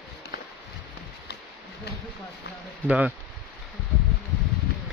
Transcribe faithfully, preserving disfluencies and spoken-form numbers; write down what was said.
Да.